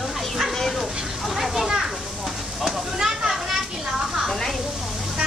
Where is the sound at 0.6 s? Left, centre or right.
Centre.